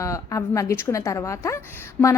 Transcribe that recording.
అవి మగ్గించుకున్న తర్వాత మనం.